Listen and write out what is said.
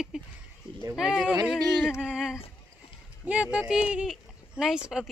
Hello, my little honeybee. Yeah, puppy. Nice puppy.